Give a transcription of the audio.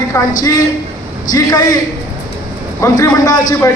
नागरिकांची जी काही मंत्रिमंडळाची बैठक.